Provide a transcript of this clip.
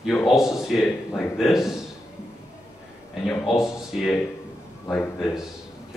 You'll also see it like this, and you'll also see it like this.